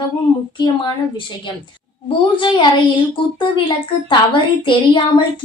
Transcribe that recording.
மிகவும் முக்கியமான விஷயம். பூஜை அறையில் குத்து விளக்கு தவறி தெரியாமல்.